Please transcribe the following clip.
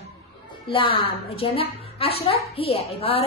لام جمع 10 هي عبارة.